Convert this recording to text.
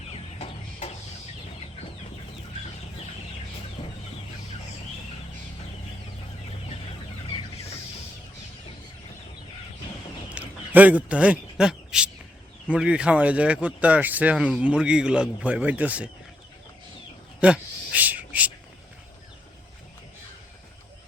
এই কুত্তা, এই যা, মুরগির খামারের জায়গায় কুত্তা আসছে, এখন মুরগিগুলা ভয় পাইতেছে। যা।